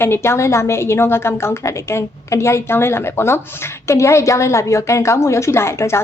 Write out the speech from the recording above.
ကံတွေပြောင်းလဲလာမယ်အရင်တော့ကကံကောင်းခဲ့တဲ့ကံတရားတွေပြောင်းလဲလာမယ်ပေါ့နော်။ကံတရားတွေပြောင်းလဲလာပြီးတော့ကံကောင်းမှုရောက်ရှိလာတဲ့အတွက်ကြောင့်။